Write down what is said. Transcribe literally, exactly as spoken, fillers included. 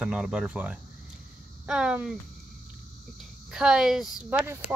And not a butterfly? Um, cause butterfly.